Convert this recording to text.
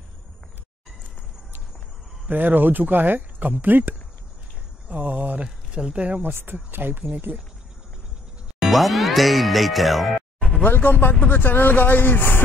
Prayer हो चुका है कंप्लीट और चलते हैं मस्त चाय पीने के लिए। One day later. Welcome back to the channel guys.